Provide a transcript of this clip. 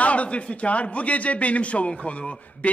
Da Zülfikar bu gece benim şovun konuğu.